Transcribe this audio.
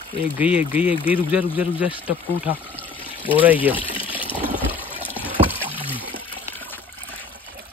एक गई, एक गई, एक गई, रुक जा रुक जा रुक जा, स्टप को उठा, और आएगी अब।